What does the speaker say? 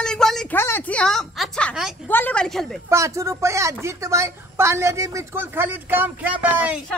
गोली खेलै छी हम। अच्छा गोली गोली खेलबै। 5 रुपया जीतबै, पार्ले जी बिस्कुट खरीद के हम खेबै।